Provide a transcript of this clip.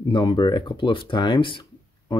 number a couple of times.